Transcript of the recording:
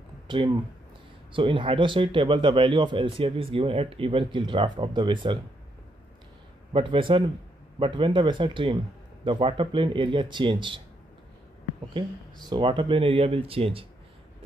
Trim. So in hydrostatic table, the value of LCF is given at even keel draft of the vessel. But when the vessel trim, the water plane area changed. Okay, so water plane area will change.